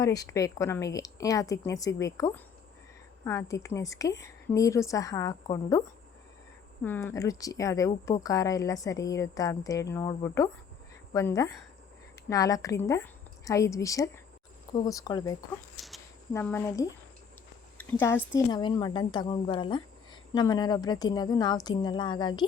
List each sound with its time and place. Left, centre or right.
0.0 s speech: centre
6.8 s speech: centre
15.7 s speech: centre